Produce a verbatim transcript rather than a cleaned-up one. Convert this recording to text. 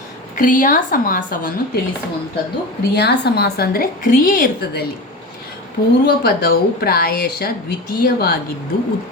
ಕ್ರಿಯಾ ಸಮಾಸವನ್ನು ತಿಳಿಸುವಂಥದ್ದು. ಕ್ರಿಯಾ ಸಮಾಸ ಅಂದರೆ ಕ್ರಿಯೆ ಇರ್ತದೆ ಅಲ್ಲಿ. ಪೂರ್ವ ಪದವು ಪ್ರಾಯಶಃ ದ್ವಿತೀಯವಾಗಿದ್ದು.